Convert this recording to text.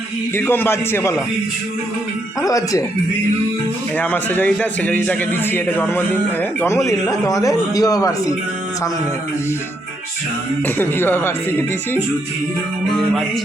কীরকম বাজছে বলো? ভালো বাজছে। এই আমার সেজদিদাকে দিচ্ছি এটা জন্মদিন, হ্যাঁ, জন্মদিন না, তোমাদের বিবাহ বার্ষিক সামনে, বিবাহ বার্ষিকী দিছি। এই বাজছে।